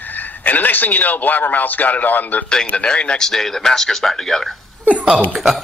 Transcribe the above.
And the next thing you know, Blabbermouth's got it on the thing the very next day that Massacre's back together. Oh, God.